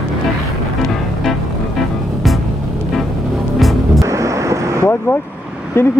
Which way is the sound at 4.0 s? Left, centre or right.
Right.